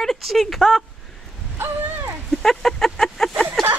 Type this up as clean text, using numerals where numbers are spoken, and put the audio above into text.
Where did she go? Over there.